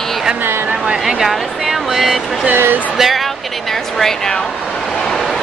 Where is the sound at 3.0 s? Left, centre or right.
Centre.